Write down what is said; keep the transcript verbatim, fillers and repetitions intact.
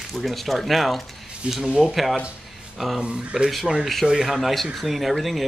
We're gonna start now using a wool pad, um, but I just wanted to show you how nice and clean everything is.